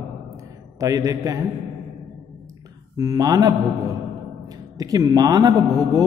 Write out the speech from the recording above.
तो आइए देखते हैं मानव भूगोल। देखिए, मानव भूगोल।